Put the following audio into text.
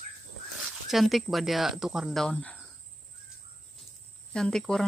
Cantik bah dia tukar daun. Cantik warna.